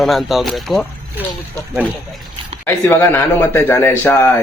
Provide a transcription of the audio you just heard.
ಅಂತ ಹೋಗ್ಬೇಕು. ಬನ್ನಿ ಗೈಸ್, ಇವಾಗ ನಾನು ಮತ್ತೆ ಜಾನೇಶ.